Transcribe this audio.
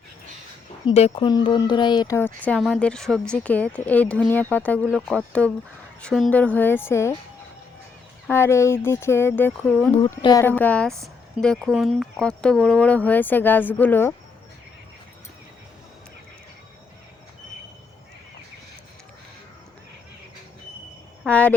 দেখুন বন্ধুরা, এটা হচ্ছে আমাদের সবজি ক্ষেত। এই ধনিয়া পাতাগুলো কত সুন্দর হয়েছে। আর এই দিকে দেখুন ভুট্টার গাছ, দেখুন কত বড় বড় হয়েছে গাছগুলো। আর